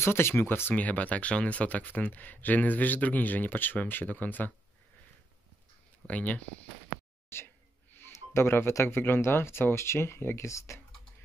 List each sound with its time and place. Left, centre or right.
0.0 s speech: left
6.0 s speech: left
7.2 s speech: left